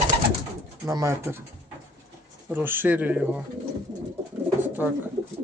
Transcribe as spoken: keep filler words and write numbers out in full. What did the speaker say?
На метр. Розширю його. Ось так.